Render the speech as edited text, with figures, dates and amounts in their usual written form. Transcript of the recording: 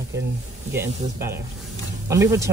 I can get into this better. Let me pretend.